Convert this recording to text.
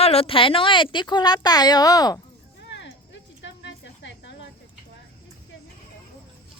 Lawv thaiv no tib khaub hlab tas yom.